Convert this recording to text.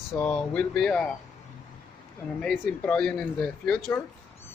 So will be an amazing project in the future.